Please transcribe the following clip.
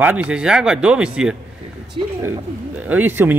Mister. Já guardou, Mister? Oi, seu menino.